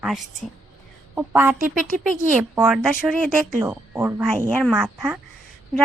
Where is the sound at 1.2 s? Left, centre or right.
Centre.